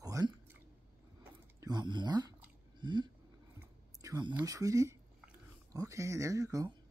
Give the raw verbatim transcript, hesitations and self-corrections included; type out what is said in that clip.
Good. Do you want more? Hmm? Do you want more, sweetie? Okay, there you go.